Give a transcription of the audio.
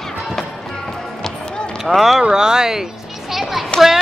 All right.